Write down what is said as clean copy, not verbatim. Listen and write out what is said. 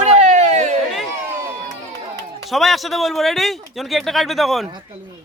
সবাই একসাথে বলবো, রেডি? যখন কেকটা কাটবে তখন।